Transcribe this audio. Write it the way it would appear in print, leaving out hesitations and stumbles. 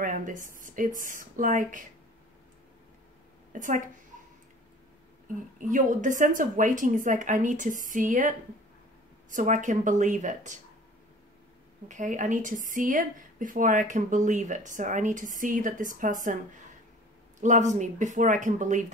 Around this. It's like the sense of waiting is like, I need to see it so I can believe it. Okay, I need to see it before I can believe it. So I need to see that this person loves me before I can believe.